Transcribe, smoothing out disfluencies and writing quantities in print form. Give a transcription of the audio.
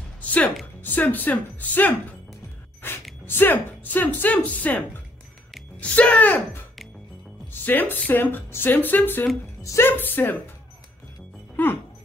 Simp, simp, simp, simp. Simp, simp, simp, simp. Simp! Simp, simp, simp, simp, simp, simp, simp.